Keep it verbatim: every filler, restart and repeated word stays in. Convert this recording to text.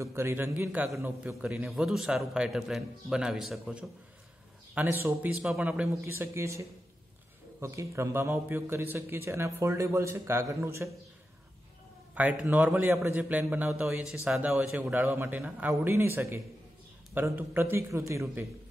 કરી, રંગીન કાગળનો ઉપયોગ કરીને વધુ સારું ફાઇટર પ્લેન બનાવી શકો છો. અને શોપીસમાં પણ આપણે મૂકી શકીએ છીએ. ઓકે, રમવામાં ઉપયોગ કરી શકીએ છીએ અને આ ફોલ્ડેબલ છે, કાગળનું છે. ફાઇટ નોર્મલી આપણે જે પ્લેન બનાવતા હોઈએ છીએ, સાદા હોય છે ઉડાડવા માટેના, આ ઉડી નહીં શકે, પરંતુ પ્રતિકૃતિ રૂપે.